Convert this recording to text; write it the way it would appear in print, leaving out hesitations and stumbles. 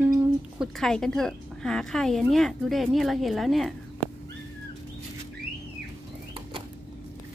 ขุดไข่กันเถอะ หาไข่อันเนี้ย ดูเด็ดเนี่ยเราเห็นแล้วเนี่ย